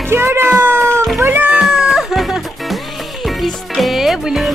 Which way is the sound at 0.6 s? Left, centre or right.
Right.